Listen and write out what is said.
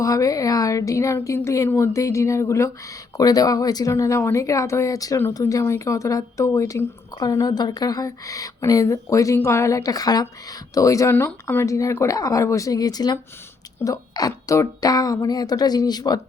হবে। আর ডিনার কিন্তু এর মধ্যেই ডিনারগুলো করে দেওয়া হয়েছিল, নাহলে অনেক রাত হয়ে যাচ্ছিলো। নতুন জামাইকে অত রাত তো ওয়েটিং করানোর দরকার হয়, মানে ওয়েটিং করালে একটা খারাপ। তো ওই জন্য আমরা ডিনার করে আবার বসে গিয়েছিলাম। তো এতটা মানে এতটা জিনিসপত্র।